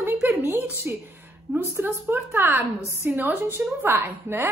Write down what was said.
Também permite nos transportarmos, senão a gente não vai, né?